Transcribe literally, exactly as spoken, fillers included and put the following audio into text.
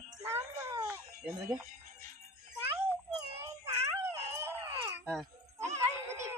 என்னதுக்கு? ஆ.